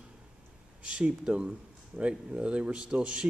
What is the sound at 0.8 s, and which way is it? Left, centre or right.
Speech, right.